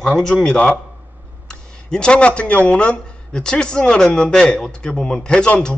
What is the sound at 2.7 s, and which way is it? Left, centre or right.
Speech, centre.